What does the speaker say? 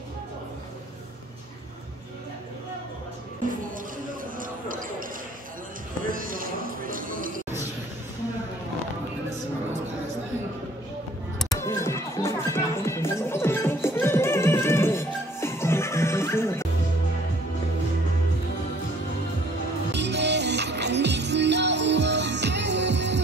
I need to know.